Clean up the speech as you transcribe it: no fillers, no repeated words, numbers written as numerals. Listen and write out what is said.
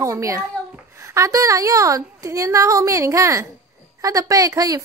后面啊，对了，又粘到后面，你看它的背可以。